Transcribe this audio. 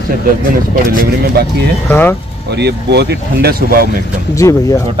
से 10 दिन इसको डिलीवरी में बाकी है। हाँ। और ये बहुत ही ठंडे स्वभाव में एकदम। जी भैया। छोटा।